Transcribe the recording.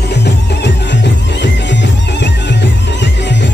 (no speech)